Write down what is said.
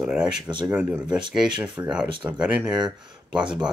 That action, because they're going to do an investigation, figure out how this stuff got in there, blah, blah, blah.